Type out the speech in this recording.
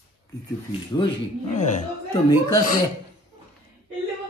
O que que eu fiz hoje? É. Tomei café.